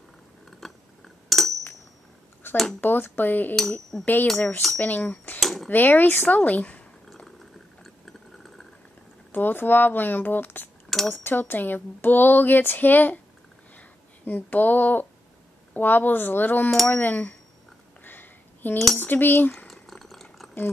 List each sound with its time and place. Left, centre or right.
0.5 s a sound: centre
2.5 s speech: centre
2.8 s speech: left
5.4 s cutlery: centre
5.7 s speech: left
9.3 s speech: left
10.9 s speech: centre
11.2 s speech: left
13.7 s a sound: left
15.7 s speech: left
18.0 s a sound: left
18.9 s speech: left
19.7 s a sound: centre